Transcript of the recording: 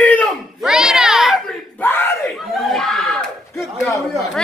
Freedom! Freedom! Everybody! Good God.